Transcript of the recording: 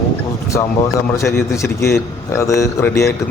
സംഭവം നമ്മുടെ ശരീരത്തിൽ ശരിക്ക് അത് റെഡിയായിട്ട്.